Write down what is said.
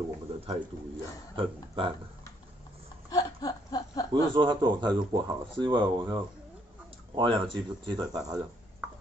我们的态度一样，很淡。不是说他对我态度不好，是因为我要两个鸡腿饭，他就。